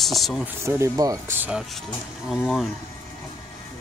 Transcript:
This is selling for 30 bucks actually online.